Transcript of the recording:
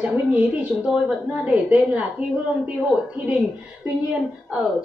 Trạng Nguyên Nhí thì chúng tôi vẫn để tên là Thi Hương, Thi Hội, Thi Đình. Tuy nhiên ở